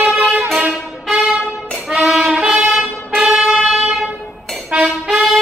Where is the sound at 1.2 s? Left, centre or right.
Centre.